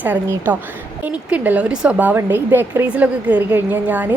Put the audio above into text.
ഇറങ്ങിട്ടോ. എനിക്കുണ്ടല്ലോ ഒരു സ്വഭാവമുണ്ട്, ഈ ബേക്കറീസിലൊക്കെ കയറി കഴിഞ്ഞാൽ ഞാൻ